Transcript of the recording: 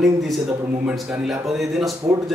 Running తీసేటప్పుడు moments కానీ, లేకపోతే ఏదైనా స్పోర్ట్.